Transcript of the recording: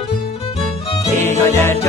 Ég a gyertya.